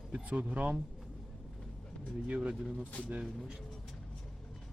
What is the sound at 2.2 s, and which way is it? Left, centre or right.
Speech, right.